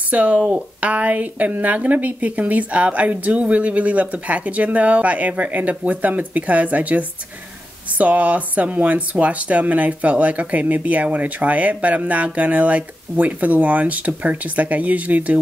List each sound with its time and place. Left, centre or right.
0.1 s speech: right